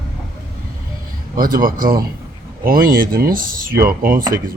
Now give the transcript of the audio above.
Hadi bakalım. 17'miz yok. 18.